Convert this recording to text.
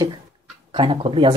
Kaynak kodlu yazılım.